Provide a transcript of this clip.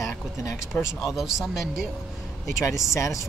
With the next person, although some men do. They try to satisfy.